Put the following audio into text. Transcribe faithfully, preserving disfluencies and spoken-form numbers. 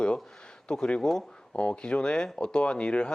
또 그리고 어, 기존에 어떠한 일을